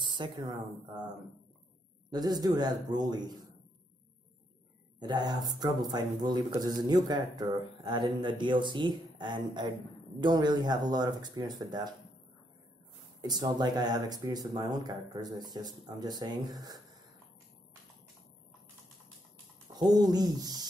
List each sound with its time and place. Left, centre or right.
0.0 s speech: centre
2.0 s speech: centre
5.0 s speech: centre
13.2 s speech: centre
19.8 s speech: centre